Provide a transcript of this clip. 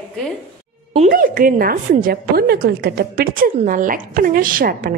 உங்களுக்கு நான் செஞ்ச பூர்ண கொழுக்கட்டை பிடிச்சதுன்னா லைக் பண்ணுங்கள், ஷேர் பண்ணுங்கள்.